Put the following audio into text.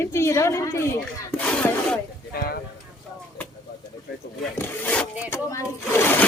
ลิ้นจี่เด้อลิ้นจี่อร่อยอร่อย ครับ ไปส่งเรื่อง